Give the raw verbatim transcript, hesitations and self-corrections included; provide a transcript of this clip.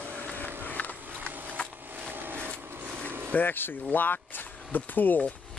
They actually locked the pool.